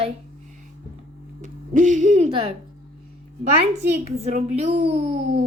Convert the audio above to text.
Так. Бантик зроблю.